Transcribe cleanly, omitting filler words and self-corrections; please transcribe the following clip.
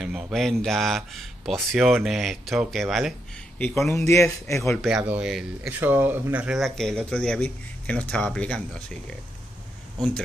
Tenemos vendas, pociones, estoque, ¿vale? Y con un 10 es golpeado el... Eso es una regla que el otro día vi que no estaba aplicando, así que un 3.